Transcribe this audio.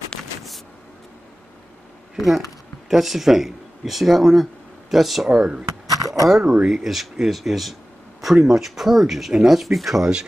See that? That's the vein. You see that one there? That's the artery. The artery is pretty much purges, and that's because